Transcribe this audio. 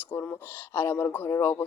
করবো। আর আমার ঘরের অবস্থা।